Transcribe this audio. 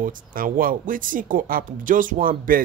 Na wow, wetin come happen? Just one bird.